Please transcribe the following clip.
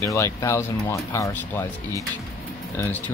They're like 1,000 watt power supplies each, and there's two.